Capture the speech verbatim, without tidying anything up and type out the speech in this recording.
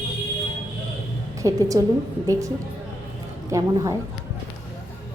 খেতে চলুন দেখি কেমন হয়।